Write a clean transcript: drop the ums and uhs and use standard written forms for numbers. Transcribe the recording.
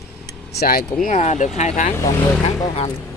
Xài cũng được 2 tháng, còn 10 tháng bảo hành.